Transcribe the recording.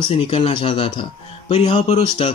से निकलना चाहता था, पर यहाँ पर वो स्टक।